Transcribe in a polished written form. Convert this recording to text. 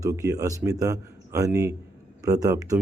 की अस्मिता आणि प्रताप तुम्ही.